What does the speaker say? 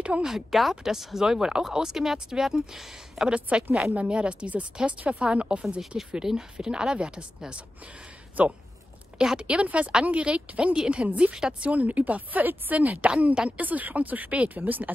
Gab. Das soll wohl auch ausgemerzt werden. Aber das zeigt mir einmal mehr, dass dieses Testverfahren offensichtlich für den Allerwertesten ist. So. Er hat ebenfalls angeregt, wenn die Intensivstationen überfüllt sind, dann ist es schon zu spät. Wir müssen also